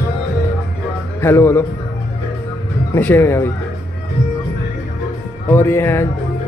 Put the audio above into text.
Hello बोलो, नशे में अभी। और ये हैं।